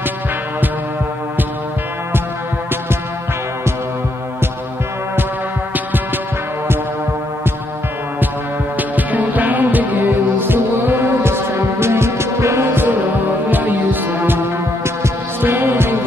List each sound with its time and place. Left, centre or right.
8.7 s music: right
15.4 s music: right